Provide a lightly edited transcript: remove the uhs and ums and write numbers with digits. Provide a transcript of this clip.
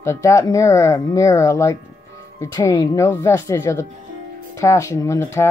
But that mirror, mirror like retained no vestige of the passion when the